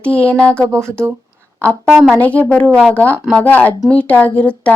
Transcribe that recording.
ಏನಾಗಬಹುದು? ಅಪ್ಪ ಮನೆಗೆ ಬರುವಾಗ ಮಗ ಅಡ್ಮಿಟ್ ಆಗಿರುತ್ತಾನೆ.